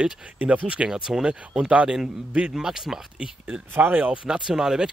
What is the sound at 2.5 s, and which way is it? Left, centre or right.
Speech, centre.